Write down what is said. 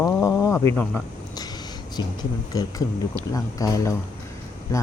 พี่น้องเนาะ สิ่งที่มันเกิดขึ้นอยู่กับร่างกายเรา